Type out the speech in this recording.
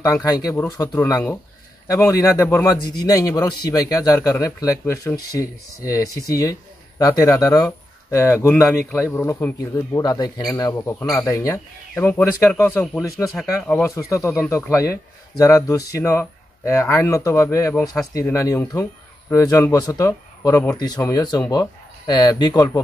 Tangkha hinkhe borok sotru nango. Ebong Rina Debbarma jitinai hinwi borok sibaikha, jar karone flag festoon sichiwi rate radaro gundami khlai borokno humki rwgwi vote adai khainani abo kokhono adai wngya. Ebong poriskar kok chwng police no saka, obo susto todonto khlaiwi jara doshi no ainnoto bhabe ebong sasti rinani wngthung, proyojon bosoto poroborti somoyo chwngbo bikolpo.